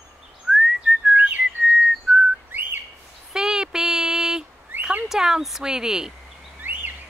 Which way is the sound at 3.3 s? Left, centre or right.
Centre.